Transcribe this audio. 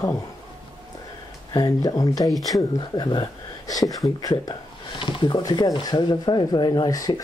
Kong. And on day two of a 6-week trip, we got together. So it was a very, very nice 6